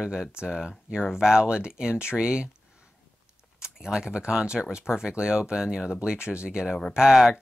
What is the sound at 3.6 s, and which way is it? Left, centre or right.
Speech, centre.